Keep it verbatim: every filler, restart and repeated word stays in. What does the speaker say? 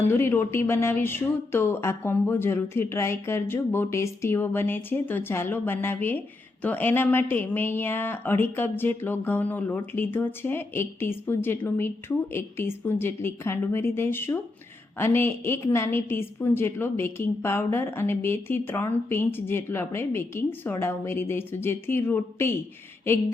તંદૂરી રોટી બનાવીશું, તો આ કોમ્બો જરૂરથી ટ્રાય કરજો, બહુ ટેસ્ટી એવો બને છે. તો ચાલો બનાવીએ. તો એના માટે મેં અહીંયા અઢી કપ જેટલો ઘઉંનો લોટ લીધો છે, એક ટીસ્પૂન જેટલું મીઠું, એક ટીસ્પૂન જેટલી ખાંડ ઉમેરી દઈશું અને એક નાની ટીસ્પૂન જેટલો બેકિંગ પાવડર અને બેથી ત્રણ પિંચ જેટલો આપણે બેકિંગ સોડા ઉમેરી દઈશું, જેથી રોટી એકદમ